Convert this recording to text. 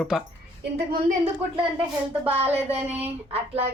ఇంతకు ముందు ఎందుకు కుట్టలేదంటే హెల్త్ బాగాలేదని అట్లా.